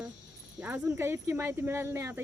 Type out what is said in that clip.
अजून काही इतकी माहिती मिळाली नाही आता.